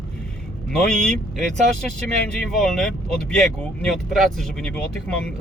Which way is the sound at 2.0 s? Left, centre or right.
Centre.